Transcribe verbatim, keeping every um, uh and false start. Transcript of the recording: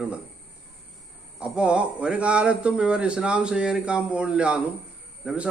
അപ്പോൾ ഒരു കാലത്തും ഇവർ ഇസ്ലാം സ്വീകരിക്കാൻ പോണില്ല എന്നും നബി.